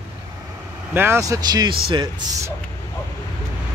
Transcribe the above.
Massachusetts.